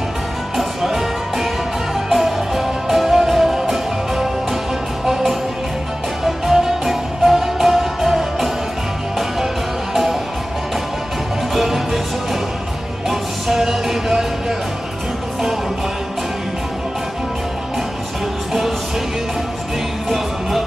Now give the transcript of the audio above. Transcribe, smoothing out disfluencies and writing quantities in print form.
That's right. Well, he picks her up one Saturday night now, took her for a bite to eat. His hands was shaking, his knees was a